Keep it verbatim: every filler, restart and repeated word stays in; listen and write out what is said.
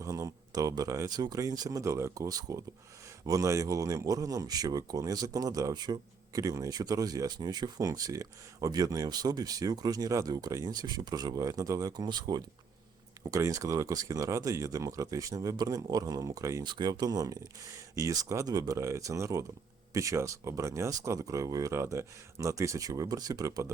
Органом та обирається українцями Далекого Сходу. Вона є головним органом, що виконує законодавчу, керівничу та роз'яснюючу функції, об'єднує в собі всі окружні ради українців, що проживають на Далекому Сході. Українська Далекосхідна Рада є демократичним виборним органом української автономії. Її склад вибирається народом. Під час обрання складу Краєвої ради на тисячу виборців припадає.